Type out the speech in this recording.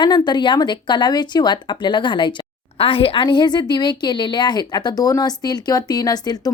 त्यानंतर यामध्ये कलावेची वात आपल्याला घालायची आहे. आणि हे जे दिवे केलेले आहेत, आता 2 असतील किंवा 3 असतील,